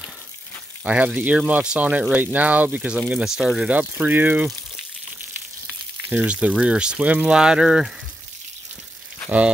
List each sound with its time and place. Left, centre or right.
0.8 s speech: right
3.3 s speech: centre
3.7 s speech: right
6.0 s speech: centre